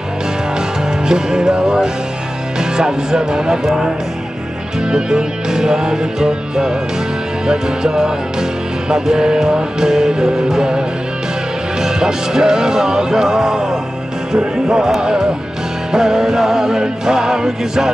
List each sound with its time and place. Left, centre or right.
0.6 s music: centre
14.3 s speech: centre
15.9 s music: centre